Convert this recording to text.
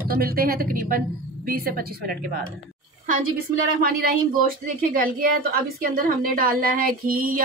तो मिलते हैं तकरीबन 20 से 25 मिनट के बाद। हाँ जी, बिस्मिल्लाहिर्रहमानिर्रहीम। गोश्त देखिए गल गया है, तो अब इसके अंदर हमने डालना है घी।